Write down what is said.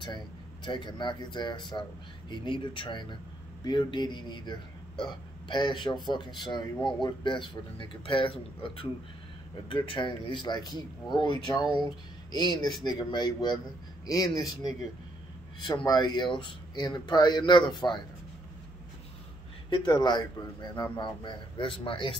Tank. Tank can knock his ass out. He need a trainer. Bill Diddy need to pass your fucking son. You want what's best for the nigga. Pass him to a good trainer. It's like he Roy Jones and this nigga Mayweather and this nigga somebody else and probably another fighter. Hit that like button, man. I'm out, man. That's my Instagram.